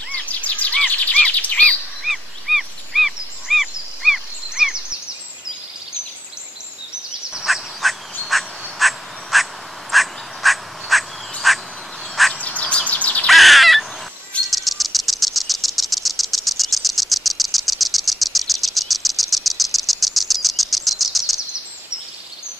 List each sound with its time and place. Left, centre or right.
0.1 s bird vocalization: left
2.0 s a sound: centre
7.3 s frog: centre
12.4 s bird: left
13.3 s bird: centre
14.5 s a sound: centre